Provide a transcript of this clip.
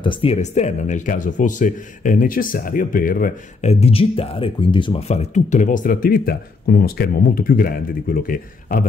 Tastiera esterna nel caso fosse necessario per digitare, quindi insomma fare tutte le vostre attività con uno schermo molto più grande di quello che